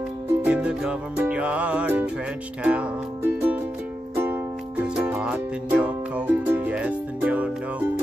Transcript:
In the government yard in Trenchtown. 'Cause you're hot, then you're cold, you're yes, then you're no.